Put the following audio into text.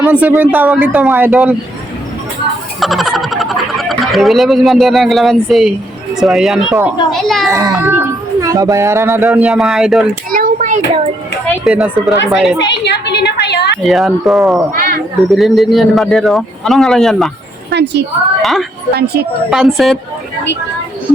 Kalamansi po yung tawag dito, mga idol. Bibili po si Mander ng kalamansi. So ayan po. Hello. Babayaran na daw niya, mga idol. Hello, my idol. Na sobrang bait. Sa inyo, pili na kayo. Ayan po. Bibilin din yan ni Mader, oh. Anong ngalan yan, ma? Pansit. Ha? Pansit. Pansit.